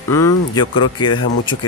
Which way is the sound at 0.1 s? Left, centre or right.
Centre.